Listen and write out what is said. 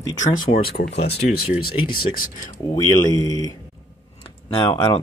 The Transformers Core Class Studio Series 86 Wheelie. Now, I don't